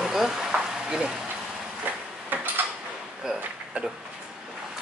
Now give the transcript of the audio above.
Ke ini. Ke, aduh.